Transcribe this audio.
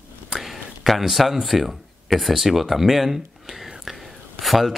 Cansancio excesivo también, falta